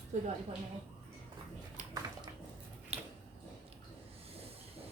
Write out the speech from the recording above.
สุดยอดอีกคนไง